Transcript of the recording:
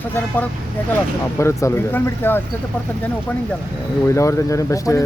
तेणें परत हें केलां आसतलें. परत चालू केला. इनकम्प्लीट केला आसतलें, ते परत तेंच्यांनी ओपनींग केलां. वयल्या वर तेंच्यांनी बेश्टे. ओपनींग.